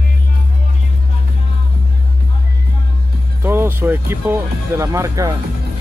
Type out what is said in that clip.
Todo su equipo de la marca.